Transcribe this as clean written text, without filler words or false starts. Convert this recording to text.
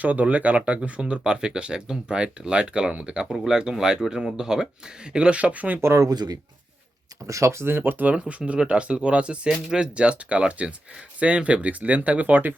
ধরলে কালারটা একদম সুন্দর পারফেক্ট আসে, একদম bright light colour মধ্যে। কাপড়গুলো একদম লাইট ওয়েটের মধ্যে হবে। এগুলো সবসময় পরার উপযোগী, আপনি সব সিজনে পরতে পারবেন। খুব সুন্দর করে টার্সেল করা আছে। Same dress, just colour change, same fabrics. Length থাকবে 40।